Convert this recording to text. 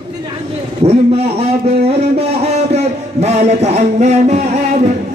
والمعابر معابر مالك عنا معابر.